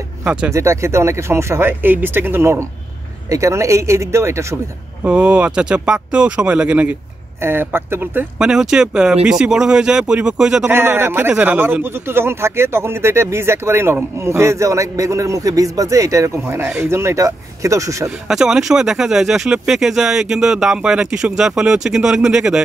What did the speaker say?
আচ্ছা, যেটা খেতে অনেকের সমস্যা হয়, এই বীজটা কিন্তু নরম, এই কারণে এই দিক দিয়েও এটা সুবিধা। ও আচ্ছা আচ্ছা, পাকতেও সময় লাগে নাকি? পাকতে বলতে মানে হচ্ছে বিচি বড় হয়ে যায়, পরিপক্ক হয়ে যায়, তখন এটা খেতে চায় না লোকজন। উপযুক্ত যখন থাকে তখন কিন্তু এটা বীজ একেবারেই নরম, মুখে যে অনেক বেগুনের মুখে বীজ বাজে, এটা এরকম হয় না, এই জন্য এটা খেতেও সুস্বাদু। আচ্ছা, অনেক সময় দেখা যায় যে আসলে পেকে যায় কিন্তু দাম পায় না কৃষক, যার ফলে হচ্ছে কিন্তু অনেকদিন রেখে দেয়।